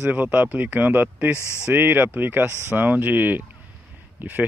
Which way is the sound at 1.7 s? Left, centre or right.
Right.